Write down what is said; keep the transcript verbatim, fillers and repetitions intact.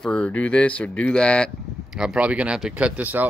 Or do this or do that. I'm probably gonna have to cut this out.